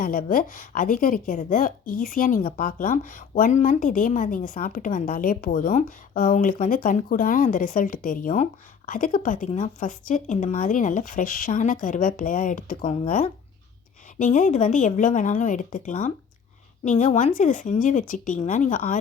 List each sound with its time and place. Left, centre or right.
0.0 s a woman's voice: left